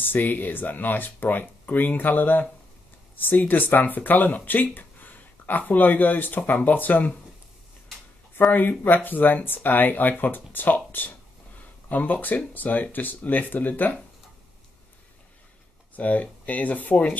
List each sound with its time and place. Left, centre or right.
0.0 s speech: left
8.5 s speech: left
16.0 s speech: left